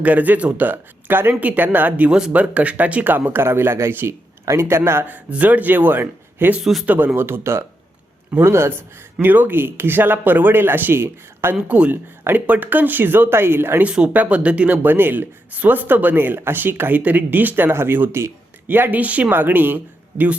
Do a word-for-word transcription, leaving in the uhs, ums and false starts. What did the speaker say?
गरजेचं होतं, कारण की त्यांना दिवसभर कष्टाची कामं करावी लागायची आणि त्यांना जड जेवण हे सुस्त बनवत होतं. म्हणूनच निरोगी, खिशाला परवडेल अशी, अनुकूल आणि पटकन शिजवता येईल आणि सोप्या पद्धतीनं बनेल, स्वस्त बनेल अशी काहीतरी डिश त्यांना हवी होती. या डिशची मागणी दिवस.